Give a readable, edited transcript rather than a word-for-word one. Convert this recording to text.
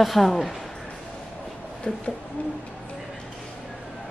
Kakao. Totoo.